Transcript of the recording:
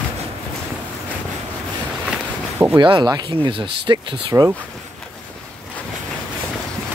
What we are lacking is a stick to throw.